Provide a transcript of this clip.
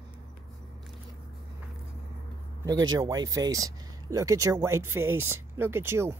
Look at your white face. Look at your white face. Look at you.